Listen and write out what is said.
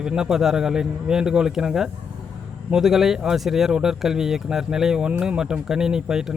விண்ணப்பதாரர்களின் வேண்டுகோளுக்கிணங்க முதுகலை ஆசிரியர் உடற்கல்வி இயக்குனர் நிலை 1 மற்றும் கணினி பயிற்றுனர்.